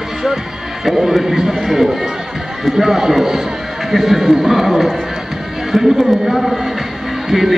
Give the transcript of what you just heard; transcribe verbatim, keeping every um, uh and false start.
Otro deslizado, muchachos, que se fumaron. Segundo lugar, que